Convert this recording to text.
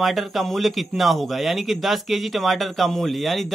टमाटर का मूल्य कितना होगा, यानी कि 10 केजी टमाटर का मूल्य, यानी